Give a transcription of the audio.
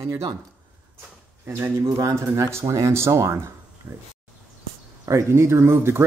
And you're done. And then you move on to the next one and so on. All right, you need to remove the grip.